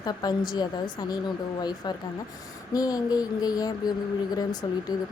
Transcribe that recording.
பஞ்சு, அதாவது சனியனோட ஒய்ஃபாக இருக்காங்க. நீ எங்கே இங்கே ஏன் இப்படி வந்து விழுகிறேன்னு சொல்லிட்டு இது.